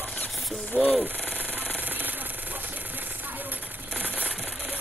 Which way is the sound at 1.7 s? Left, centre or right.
Right.